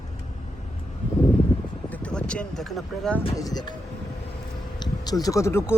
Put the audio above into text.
দেখতে পাচ্ছেন, দেখেন আপনারা, এই যে দেখেন চলছে কতটুকু।